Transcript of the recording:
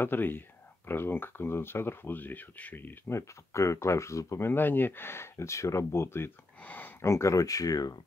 Прозвонка конденсаторов вот здесь вот еще есть. Ну, это клавиша запоминания, это все работает. Он, короче,